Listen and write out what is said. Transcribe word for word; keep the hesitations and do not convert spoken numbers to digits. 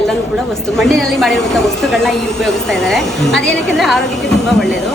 ಎಲ್ಲನೂ ಕೂಡ ವಸ್ತು ಮಣ್ಣಿನಲ್ಲಿ ಮಾಡಿರುವಂಥ ವಸ್ತುಗಳನ್ನ ಇಲ್ಲಿ ಉಪಯೋಗಿಸ್ತಾ ಇದ್ದಾರೆ. ಅದೇನಕ್ಕೆ ಅಂದ್ರೆ ಆರೋಗ್ಯಕ್ಕೆ ತುಂಬಾ ಒಳ್ಳೆಯದು.